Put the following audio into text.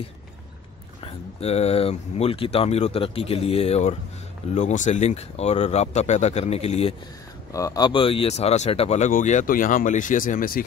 मुल्क की तामीर और तरक्की के लिए और लोगों से लिंक और राब्ता पैदा करने के लिए। अब ये सारा सेटअप अलग हो गया, तो यहाँ मलेशिया से हमें सीख।